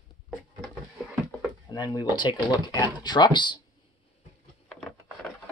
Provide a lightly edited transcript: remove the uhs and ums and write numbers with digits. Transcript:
And then we will take a look at the trucks.